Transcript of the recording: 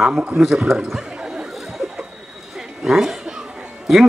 ముక్కు నువ్వు చెప్పున్నారు.